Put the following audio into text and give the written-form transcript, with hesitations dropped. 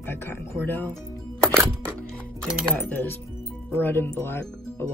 By Cotton Cordell. Then we got this red and black.